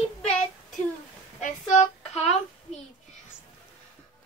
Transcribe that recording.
Bed too. It's so comfy.